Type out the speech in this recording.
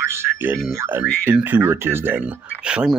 In an intuitive and